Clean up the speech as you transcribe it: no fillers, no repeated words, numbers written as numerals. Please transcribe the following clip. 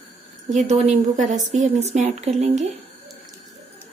ये 2 नींबू का रस भी हम इसमें ऐड कर लेंगे।